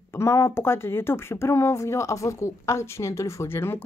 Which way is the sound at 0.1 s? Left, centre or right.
Left.